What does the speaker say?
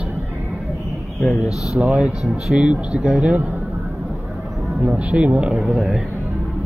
Various slides and tubes to go down. And I assume that over there.